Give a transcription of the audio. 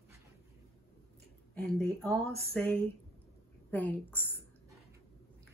And they all say thanks.